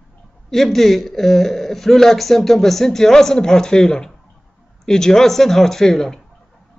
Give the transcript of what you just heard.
يبدي flu like symptom بس ينتهي راسا ب heart failure، يجي راسا heart failure.